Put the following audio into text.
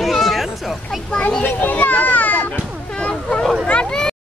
Gentle.